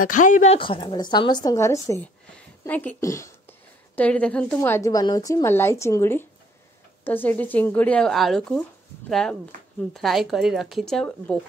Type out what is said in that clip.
ଖାଇବା ଖରାବେଳେ ସମସ୍ତଙ୍କ ଘରେ ସେଇଆ ନା କି? ତ ଏଇଠି ଦେଖନ୍ତୁ, ମୁଁ ଆଜି ବନାଉଛି ମଲାଇ ଚିଙ୍ଗୁଡ଼ି। ତ ସେଇଠି ଚିଙ୍ଗୁଡ଼ି ଆଉ ଆଳୁକୁ ପୁରା ଫ୍ରାଏ କରି ରଖିଛି ଆଉ ବହୁତ।